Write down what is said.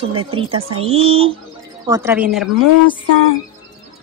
Sus letritas ahí. Otra bien hermosa.